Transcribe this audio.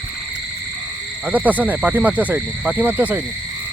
अगं तसं नाही, पाठीमागच्या साईडने, पाठीमागच्या साईडने.